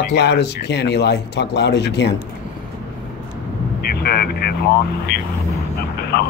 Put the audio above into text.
Talk loud as you can, Eli. Talk loud as you can. You said as long as you.